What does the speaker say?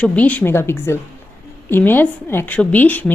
120 megapixel, image 120।